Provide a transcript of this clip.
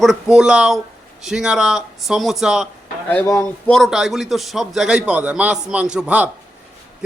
তারপরে পোলাও, সিঙ্গারা, সমোসা এবং পরোটা, এগুলি তো সব জায়গায় পাওয়া যায়, মাছ, মাংস, ভাত।